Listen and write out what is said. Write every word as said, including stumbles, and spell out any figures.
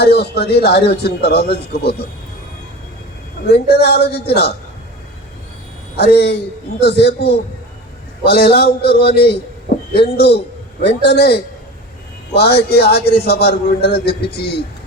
Lorry వస్తుంది, lorry వచ్చిన తర్వాత తీసుకుపోతారు. వెంటనే ఆలోచించిన, అరే ఇంతసేపు వాళ్ళు ఎలా ఉంటారు అని. రెండు వెంటనే వారికి ఆఖరి సఫారీ వెంటనే తెప్పించి.